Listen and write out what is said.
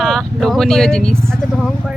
লোভনীয় জিনিস। এত ঢং করে।